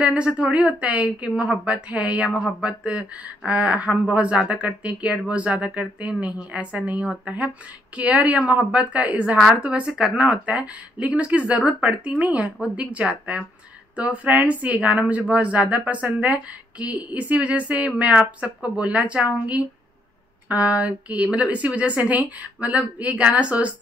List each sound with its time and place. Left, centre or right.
0.0 s speech: centre